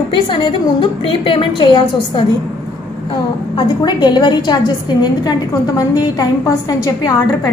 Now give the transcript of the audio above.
Rupees అనేది ముందు pre payment చేయాల్సి వస్తుంది. అది కూడా డెలివరీ ఛార్జెస్ కింద. ఎందుకంటే కొంతమంది టైం పాస్ అని చెప్పి ఆర్డర్.